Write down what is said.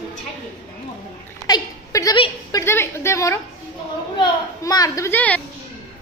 ଏଇ ପିଟି ଦେବି, ପିଟି ଦେବି, ଦେ ମୋର, ମାରିଦେବି ଯେ।